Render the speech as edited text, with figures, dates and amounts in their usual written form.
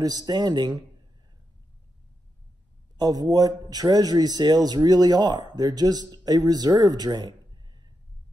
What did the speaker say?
Understanding of what treasury sales really are. They're just a reserve drain.